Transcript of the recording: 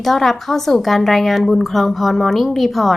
ต้อนรับเข้าสู่การรายงานบุญครองพร Morning Report.